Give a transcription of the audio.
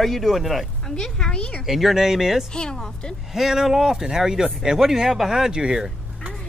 How are you doing tonight? I'm good. How are you? And your name is? Hannah Lofton. Hannah Lofton. How are you doing? And what do you have behind you here? I